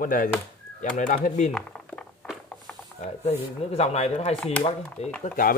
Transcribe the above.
Vấn đề gì. Em này đang hết pin. Đấy, những cái dòng này thì nó hay xì bác nhé. Đấy, tất cả.